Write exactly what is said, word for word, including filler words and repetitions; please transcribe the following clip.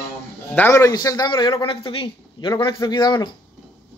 Dámelo, Giselle, dámelo, yo lo conecto aquí. Yo lo conecto aquí, dámelo.